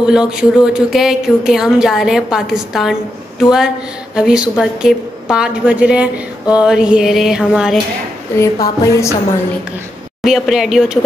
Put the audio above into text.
Vlog शुरू हो चुके हैं क्योंकि हम जा रहे हैं पाकिस्तान टूर। अभी सुबह के 5 बज रहे हैं और ये रहे हमारे पापा ये सामान लेकर। अभी अब रेडी हो चुका।